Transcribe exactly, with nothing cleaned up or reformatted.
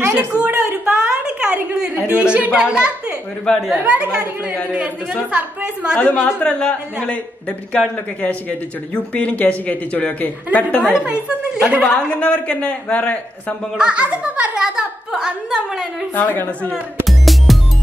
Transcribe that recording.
അതിന്റെ കൂടെ ഒരുപാട് കാര്യങ്ങൾ വരുന്നുണ്ട്. അതിന്റെ കൂടെ T-shirt ഒരുപാട് അല്ലാത്ത ഒരുപാട് ഒരുപാട് ഒരുപാട് കാര്യങ്ങൾ വരുന്നുണ്ട്. കാര്യങ്ങൾ വരുന്നുണ്ട്. നിങ്ങൾക്ക് സർപ്രൈസ്. അത് മാത്രല്ല, നിങ്ങൾ debit കാർഡിലൊക്കെ cash കയറ്റിച്ചോളൂ, U P ഐയിലും cash കയറ്റിച്ചോളൂ. Okay, പെട്ടെന്നായിരിക്കും. പൈസ ഒന്നുമില്ല. അത് വാങ്ങുന്നവർക്ക് തന്നെ വേറെ സംഭവങ്ങളൊക്കെ. അതിപ്പോ പറഞ്ഞ അതപ്പോ അന്ന് നമ്മളെ നാളെ കാണാം. See you.